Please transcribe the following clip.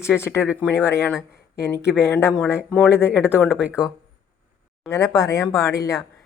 വെച്ചിട്ട് രുക്മിണി പറയാണ്, എനിക്ക് വേണ്ട മോളെ, മോളിത് എടുത്തുകൊണ്ട് പോയിക്കോ. അങ്ങനെ പറയാൻ പാടില്ല.